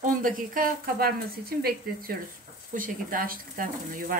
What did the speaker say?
10 dakika kabarması için bekletiyoruz. Bu şekilde açtıktan sonra yuvarlak.